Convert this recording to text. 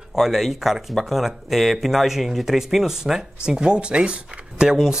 Olha aí, cara, que bacana. É, pinagem de 3 pinos, né? 5 volts, é isso? Tem alguns